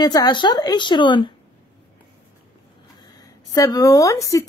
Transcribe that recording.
18 20. 70.